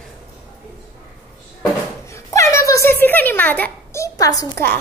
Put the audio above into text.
Quando você fica animada e passa um carro.